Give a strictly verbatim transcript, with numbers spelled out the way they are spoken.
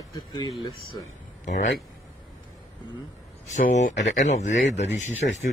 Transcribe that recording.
Practically listen. All right. Mm-hmm. So at the end of the day, the decision is still.